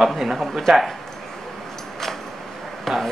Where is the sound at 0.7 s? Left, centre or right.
Centre.